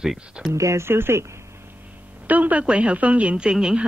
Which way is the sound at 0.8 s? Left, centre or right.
Right.